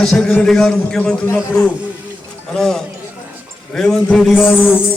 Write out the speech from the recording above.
రాజశేఖర రెడ్డి గారు ముఖ్యమంత్రి ఉన్నప్పుడు మన రేవంత్ రెడ్డి గారు.